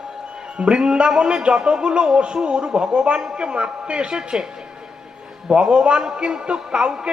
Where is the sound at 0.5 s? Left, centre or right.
Right.